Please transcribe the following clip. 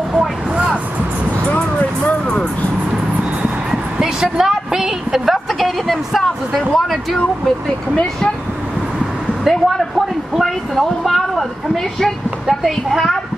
Boy club. Exonerate murderers. They should not be investigating themselves as they want to do with the commission. They want to put in place an old model of the commission that they've had.